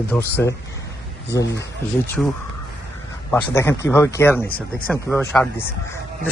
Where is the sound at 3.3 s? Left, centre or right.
Centre.